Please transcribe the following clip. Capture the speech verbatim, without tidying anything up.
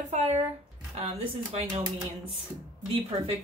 Um, this is by no means the perfect